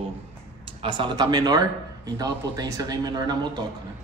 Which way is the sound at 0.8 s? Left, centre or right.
Centre.